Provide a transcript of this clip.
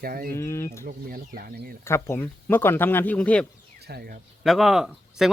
ใจ อืม กับลูกเมียลูกหลานอย่างนี้แหละ ครับผมเมื่อก่อนทำงานที่กรุงเทพ ใช่ครับ แล้วก็แสดง